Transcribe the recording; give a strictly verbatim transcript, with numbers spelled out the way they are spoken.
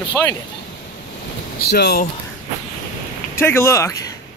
To find it. So, take a look.